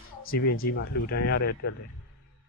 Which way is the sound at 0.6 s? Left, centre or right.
Left.